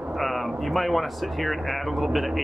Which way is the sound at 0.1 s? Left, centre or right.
Centre.